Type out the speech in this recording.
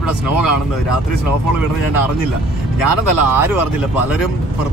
Snow കാണുന്നത്. രാത്രി snowfall വീടുന്നത് ഞാൻ അറിഞ്ഞില്ല. ഞാനെന്നല്ല, ആരും അറിഞ്ഞില്ല. പലരും.